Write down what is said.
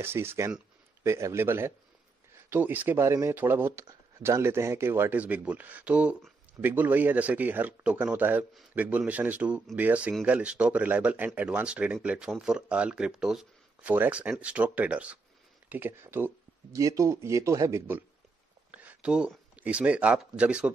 BscScan पे available है। तो इसके बारे में थोड़ा बहुत जान लेते हैं कि what is big bull. तो बिग बुल वही है जैसे कि हर टोकन होता है। Big Bull mission is to be a single stop reliable and advance trading platform for all cryptos, forex and stock traders. ठीक है, तो ये तो है बिग बुल। तो इसमें आप जब इसको